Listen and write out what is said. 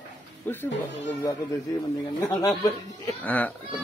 Wis aku dadi mendingan ngalah bae.